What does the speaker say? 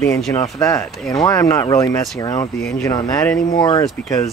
The engine off of that. And why I'm not really messing around with the engine on that anymore is because